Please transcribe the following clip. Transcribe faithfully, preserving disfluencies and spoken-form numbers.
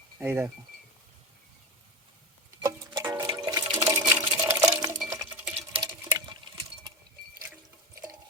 এই দেখো।